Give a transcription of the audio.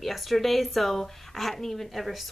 Yesterday, so I hadn't even ever